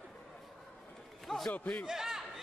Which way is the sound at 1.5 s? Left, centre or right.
Left.